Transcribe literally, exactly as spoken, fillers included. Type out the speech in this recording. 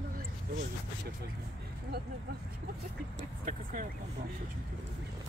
Давай весь пакет возьмем. Да какая одна банка, о чем ты говоришь?